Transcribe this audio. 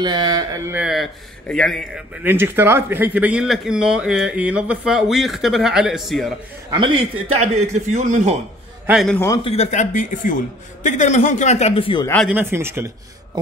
يعني الانجكترات بحيث يبين لك انه ينظفها ويختبرها على السيارة. عملية تعبئة الفيول من هون، هاي من هون تقدر تعبي فيول، تقدر من هون كمان تعبي فيول عادي ما في مشكلة.